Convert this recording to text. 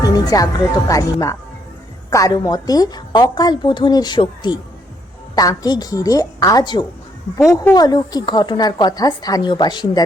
তিনি জাগ্রত কালীমা, কারো মতে অকাল বোধনের শক্তি। তাকে ঘিরে আজও বহু অলৌকিক ঘটনার কথা স্থানীয় বাসিন্দা।